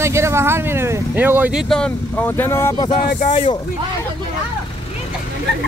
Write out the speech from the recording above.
No quiere bajar, mire, ve. Niño gordito, a usted no va a pasar el callo. Cuidado, cuidado.